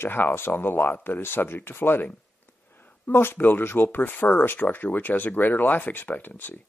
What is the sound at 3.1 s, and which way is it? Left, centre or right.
Speech, left.